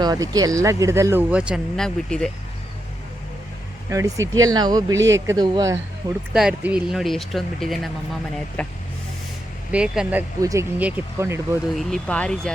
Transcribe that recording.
ಅದಕ್ಕೆ ಎಲ್ಲ ಗಿಡದಲ್ಲೂ ಹೂವು ಚೆನ್ನಾಗಿ ಬಿಟ್ಟಿದೆ ನೋಡಿ. ಸಿಟಿಯಲ್ಲಿ ನಾವು ಬಿಳಿ ಎಕ್ಕದ ಹೂವು ಹುಡುಕ್ತಾ ಇರ್ತೀವಿ, ಇಲ್ಲಿ ನೋಡಿ ಎಷ್ಟೊಂದು ಬಿಟ್ಟಿದೆ ನಮ್ಮಮ್ಮ ಮನೆ ಹತ್ರ. ಬೇಕಂದಾಗ ಪೂಜೆಗೆ ಹಿಂಗೆ ಕಿತ್ಕೊಂಡು ಇಡ್ಬೋದು. ಇಲ್ಲಿ ಪಾರಿಜಾತ.